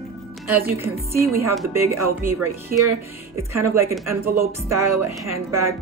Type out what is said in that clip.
As you can see, we have the big LV right here. It's kind of like an envelope style handbag.